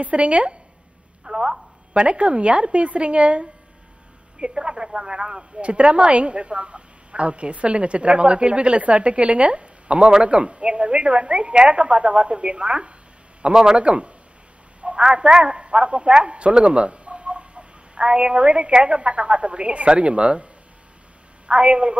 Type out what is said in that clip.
பேசுறீங்க? ஹலோ, வணக்கம், யார் பேசுறீங்க? சித்ரா பேசுறேன் மேடம். சித்ராமா எங்க? ஓகே, சொல்லுங்க சித்ராமா, உங்க கேள்விகளை சட்டு கேளுங்க. அம்மா வணக்கம். எங்க வீடு வந்து கிழக்க பார்த்த வாசப்படிமா. அம்மா வணக்கம். சார் வணக்கம் சார். சொல்லுங்கம்மா. எங்க வீடு கிழக்க பார்த்த வாசப்படி. சரிங்கம்மா. எங்களுக்கு